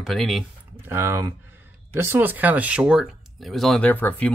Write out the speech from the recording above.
Panini. This one was kind of short. It was only there for a few